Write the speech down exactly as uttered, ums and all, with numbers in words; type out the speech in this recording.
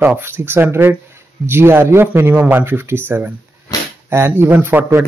Of six hundred, G R E of minimum one fifty-seven. And even for twenty.